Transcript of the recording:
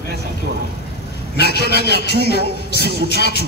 Na akiwa ndani ya tumbo siku 3.